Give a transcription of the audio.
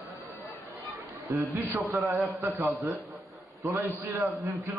Birçokları ayakta kaldı. Dolayısıyla mümkün.